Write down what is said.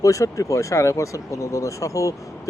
65 পয়সা, 2.5% প্রণোদনা সহ।